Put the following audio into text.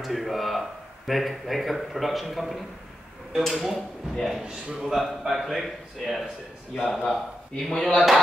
To make a production company. A little bit more. Yeah. Swivel that back leg. So yeah, that's it. Yeah, that. Even when you're like that.